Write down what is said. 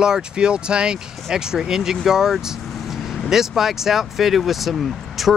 Large fuel tank, extra engine guards. And this bike's outfitted with some